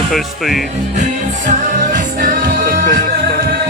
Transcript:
Той стоїть. В такому стані.